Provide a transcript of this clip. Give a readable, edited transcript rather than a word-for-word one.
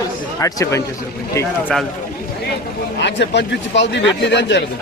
825 रुपये. ठीक आहे, चालतं. 825 ची पावती भेटली त्यांच्याकडे.